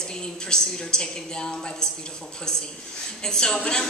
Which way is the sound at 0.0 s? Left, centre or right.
Centre.